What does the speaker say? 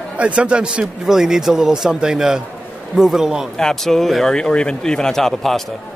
Sometimes soup really needs a little something to move it along. Absolutely, or even on top of pasta.